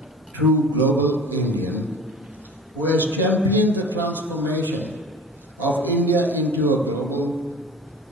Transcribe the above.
True global Indian who has championed the transformation of India into a global